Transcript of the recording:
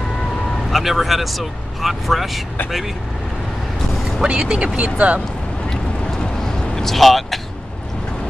I've never had it so hot and fresh, maybe. What do you think of pizza? It's hot.